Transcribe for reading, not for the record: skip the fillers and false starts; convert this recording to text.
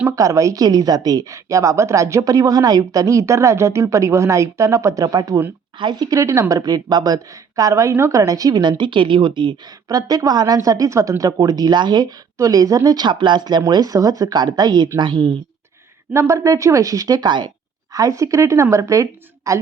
कारवाई केली जाते. याबाबत राज्य परिवहन आयुक्तांनी इतर राज्यातील परिवहन आयुक्तांना पत्र पाठवून हाय सिक्युरिटी नंबर प्लेटबाबत कारवाई न करण्याची विनंती केली होती. प्रत्येक वाहनांसाठी स्वतंत्र कोड दिला आहे. तो लेझरने छापला असल्यामुळे सहज काढता येत नाही. नंबर प्लेटची वैशिष्ट्ये काय? High security number plate.